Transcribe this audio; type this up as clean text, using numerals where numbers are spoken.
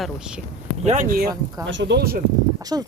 Хороші. По Я не. банкам. А что, должен? А що тут?